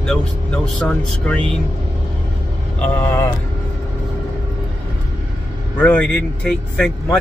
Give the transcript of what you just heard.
No sunscreen. Really didn't think much.